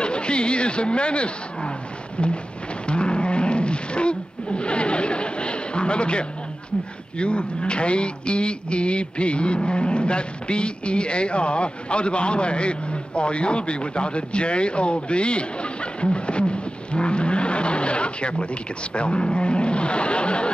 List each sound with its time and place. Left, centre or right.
0.0 s speech: left
2.9 s roaring cats: left
7.2 s speech: left